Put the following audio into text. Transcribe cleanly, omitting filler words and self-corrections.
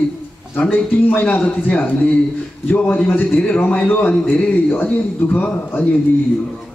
झन्डै 3 महिना जति चाहिँ हामीले यो अवधिमा चाहिँ धेरै रमाइलो अनि धेरै अलिअलि दुःख, अलिअलि।